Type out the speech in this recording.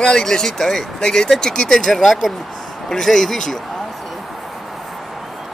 La iglesita, ve. La iglesita chiquita encerrada con ese edificio. Ah, sí.